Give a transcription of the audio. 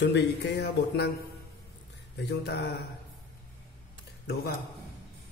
Chuẩn bị cái bột năng để chúng ta đổ vào.